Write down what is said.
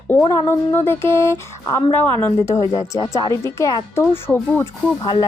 ওর আনন্দ দেখে আমরাও আনন্দিত হয়ে যাচ্ছি। আর চারিদিকে এত সবুজ, খুব ভালো।